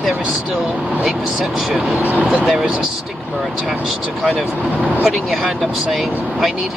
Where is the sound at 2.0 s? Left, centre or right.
Right.